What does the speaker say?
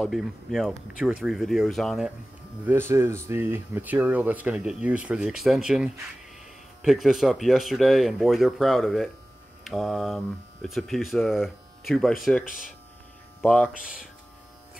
Be, you know, 2 or 3 videos on it. This is the material that's going to get used for the extension. Picked this up yesterday, and boy, they're proud of it. It's a piece of 2x6 box,